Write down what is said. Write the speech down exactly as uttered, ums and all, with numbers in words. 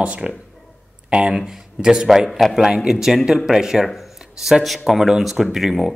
Nostril. And just by applying a gentle pressure, such comedones could be removed.